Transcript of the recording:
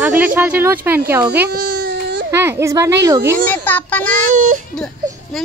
अगले साल से लोच पहन के आओगे? हैं, इस बार नहीं लोगी? मेरे पापा ना।